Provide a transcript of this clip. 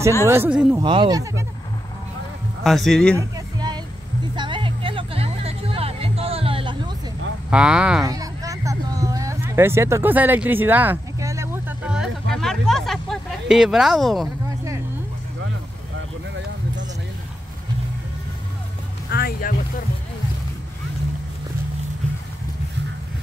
Haciendo eso, así enojado. Así dijo. Es que si a él, si sabes qué es lo que le gusta a Chugar, es todo lo de las luces. Ah. A él le encanta todo eso. Es cierto, cosa de electricidad. Es que a él le gusta todo eso, quemar cosas pues. Y bravo. ¿Qué va a hacer? Para ponerla allá donde está la gallina. Ay, ya hago estorbo.